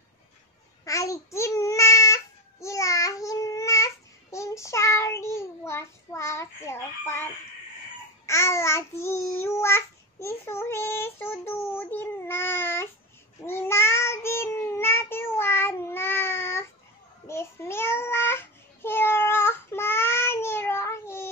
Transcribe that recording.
Malikin nas, ilahin nas, min syarri waswasil khannas, alladzi yuwaswisu fi sudurin nas, minal jinnati wan nas. Bismillahirrahmanirrahim.